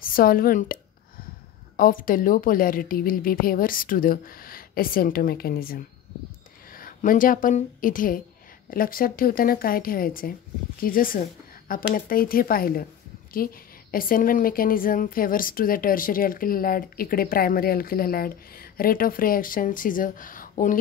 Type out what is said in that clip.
Solvent of the low polarity will be favors to the SN2 mechanism. म्हणजे आपण इथे लक्षात ठेवताना काय ठेवायचं आहे की जसं आपण आत्ता इथे पाहिलं की SN1 mechanism favors to the tertiary alkyl halide, इकडे primary alkyl halide, rate of reactions is a only.